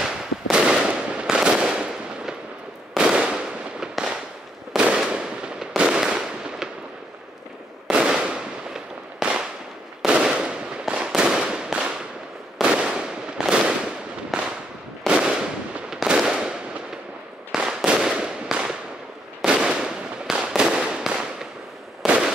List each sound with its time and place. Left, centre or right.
0.0 s fireworks: centre
7.9 s fireworks: centre
11.1 s firecracker: centre
12.6 s fireworks: centre
15.0 s firecracker: centre
15.9 s fireworks: centre
17.6 s firecracker: centre
19.4 s fireworks: centre